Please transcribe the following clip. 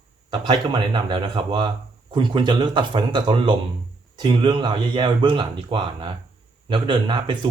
แต่ไพ่ก็มาแนะนำแล้วนะครับว่า คุณควรจะเลิกตัดไฟตั้งแต่ต้นลม ทิ้งเรื่องราวแย่ๆไว้เบื้องหลังดีกว่านะ แล้วก็เดินหน้าไปสู่